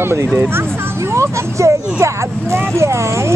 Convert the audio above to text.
Somebody did.